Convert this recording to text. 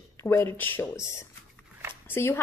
where it shows. So you